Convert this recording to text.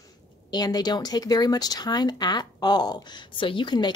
And they don't take very much time at all. So you can make